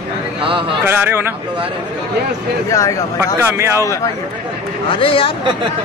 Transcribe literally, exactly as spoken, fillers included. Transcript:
हाँ हाँ। कल आ रहे हो ना? यस, आएगा। पक्का मैं आऊँगा। अरे यार।